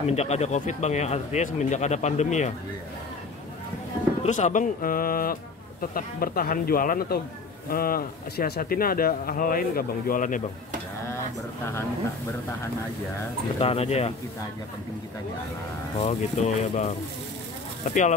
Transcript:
Semenjak ada COVID, Bang, ya, artinya semenjak ada pandemi ya. Iya. Terus abang tetap bertahan jualan atau siasatinnya ada hal lain nggak, Bang, jualannya, Bang? Ya bertahan aja. Bertahan aja ya. Kita aja, penting kita jalan. Oh gitu ya, Bang. Tapi